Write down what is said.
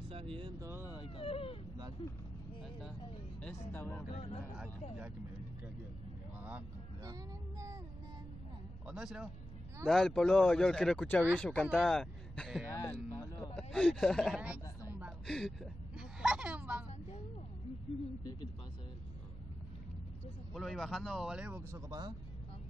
Estás bien todo, ahí está. Dale. Ahí está. Ese está bueno. Ya que me. ¿O no es no? Dale, Pablo, yo quiero escuchar a Billo cantar. Dale, Pablo. Es un vago. Un vago. ¿Qué te pasa? Vos lo vais bajando, ¿vale? Vos que sos copado.